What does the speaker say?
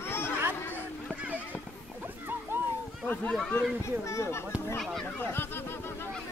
ओ सूर्य, तेरो यो के हो, यो?